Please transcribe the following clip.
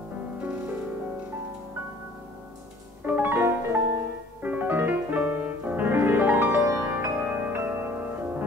(no speech)